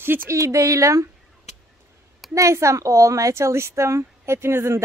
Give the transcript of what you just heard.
Hiç iyi değilim. Neysem o olmaya çalıştım. Hepinizin